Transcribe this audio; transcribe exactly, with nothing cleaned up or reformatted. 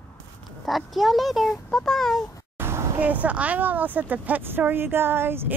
Talk to y'all later. Bye-bye. Okay, so I'm almost at the pet store, you guys.